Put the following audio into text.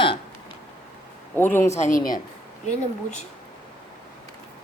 오룡산이면. 얘는 뭐지?